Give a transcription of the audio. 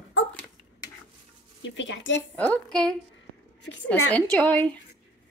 Oh, you forgot this. Okay. Let's enjoy.